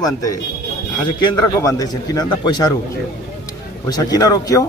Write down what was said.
भन्थे, आज केन्द्रको भन्दैछन्। किन भन्दा पैसा रोकियो। पैसा किन रोकियो?